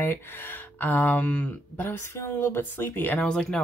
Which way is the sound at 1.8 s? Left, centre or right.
Left.